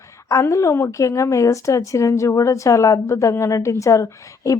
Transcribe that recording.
అందులో ముఖ్యంగా మెగాస్టార్ చిరంజీవి కూడా చాలా అద్భుతంగా నటించారు. ఈ.